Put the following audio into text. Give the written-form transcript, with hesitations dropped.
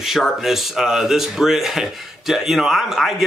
Sharpness, this bridge, you know, I get